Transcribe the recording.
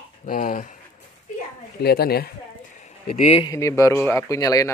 Nah, kelihatan ya. Jadi ini baru aku nyalain.